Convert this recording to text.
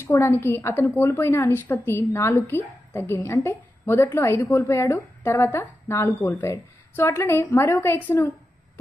కోవడానికి అతను కోల్పోయిన నిష్పత్తి 4కి తగ్గింది. అంటే మొదట్లో 5 కోల్పోయాడు, తర్వాత 4 కోల్పోయాడు. సో అట్లనే మరొక ఎక్స్ను